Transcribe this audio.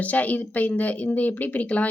இது இப்போ இந்த எப்படி பிரிக்கலாம்?